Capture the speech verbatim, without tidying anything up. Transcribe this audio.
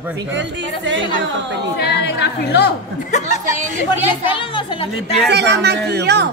El diseño. Se la degrafiló. No sé, porque el pelo no se la quitó. Se la maquilló.